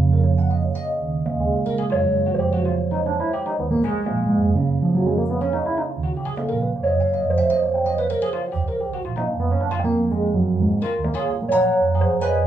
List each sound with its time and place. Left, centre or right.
6.8 s music: left
11.5 s music: left